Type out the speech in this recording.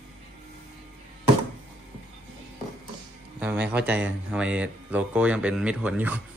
แต่ไม่เข้าใจทำไมโลโก้ยังเป็นมิตรผลอยู่